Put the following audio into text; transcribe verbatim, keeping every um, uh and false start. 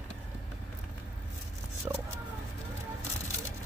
So.